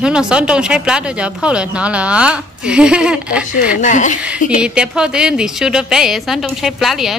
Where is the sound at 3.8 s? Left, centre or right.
Left.